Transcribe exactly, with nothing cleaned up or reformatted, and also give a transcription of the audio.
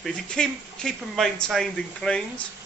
But if you keep, keep them maintained and cleaned,